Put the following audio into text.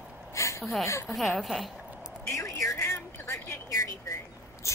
Okay. Do you hear him? Because I can't hear anything.